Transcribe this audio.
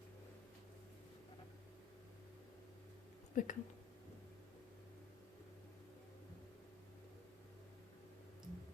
Bakın.